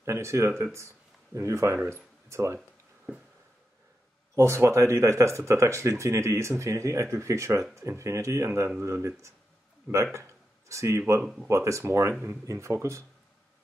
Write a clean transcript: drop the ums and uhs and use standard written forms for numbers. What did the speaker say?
And you see that it's in viewfinder, it's aligned. Also, what I did, I tested that actually infinity is infinity. I took picture at infinity and then a little bit back to see what is more in focus.